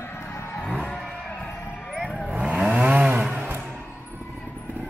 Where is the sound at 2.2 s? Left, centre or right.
Right.